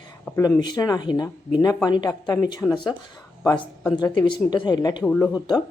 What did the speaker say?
आपलं मिश्रण आहे ना, बिना पाणी टाकता मी छान असं 15 ते 20 मिनटं साईडला ठेवलं होतं.